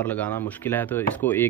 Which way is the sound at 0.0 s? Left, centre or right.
Centre.